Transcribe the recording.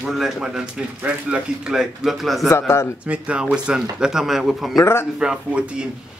Run like Madam Smith, rifle a kick like blood clot Zatan. Smith and Wesson, that a my weapon, me still from 14.